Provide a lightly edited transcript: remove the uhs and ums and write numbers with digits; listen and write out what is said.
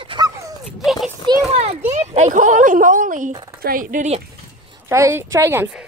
Did you see what I did? Like, holy moly. Try, do it again. Try again.